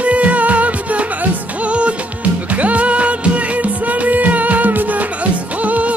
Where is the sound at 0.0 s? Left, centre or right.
Right.